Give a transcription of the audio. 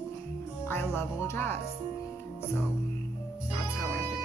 I love old jazz. So that's how I fit.